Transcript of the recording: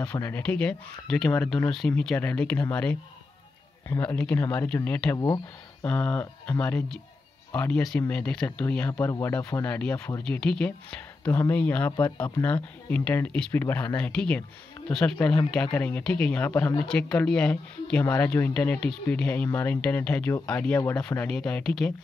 Idea, ठीक है, जो कि हमारे दोनों सिम ही चल रहे हैं, लेकिन हमारे जो नेट है वो हमारे आइडिया सिम में है। देख सकते हो यहाँ पर Vodafone idea 4G, ठीक है। तो हमें यहाँ पर अपना इंटरनेट स्पीड बढ़ाना है, ठीक है। तो सबसे पहले हम क्या करेंगे, ठीक है, यहाँ पर हमने चेक कर लिया है कि हमारा जो इंटरनेट स्पीड है, हमारा इंटरनेट है जो idea Vodafone idea का है, ठीक है।